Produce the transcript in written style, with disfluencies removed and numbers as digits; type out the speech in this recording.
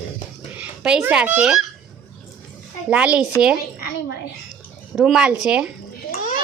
પૈસા છે, લાલી છે, રૂમાલ છે.